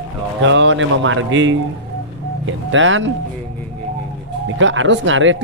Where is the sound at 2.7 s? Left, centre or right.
Right.